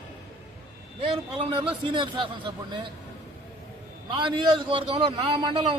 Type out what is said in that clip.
నేను పలమనేరులో సీనియర్ శాసనసభ్యుడిని. నా నియోజకవర్గంలో నా మండలం.